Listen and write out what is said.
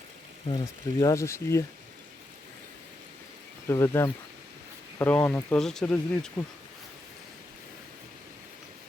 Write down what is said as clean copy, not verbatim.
Зараз прив'яжеш її. Приведемо фараона теж через річку.